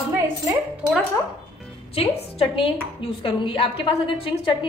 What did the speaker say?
अब मैं इसमें थोड़ा सा चिंग्स चटनी यूज़ करूँगी। आपके पास अगर चिंग्स चटनी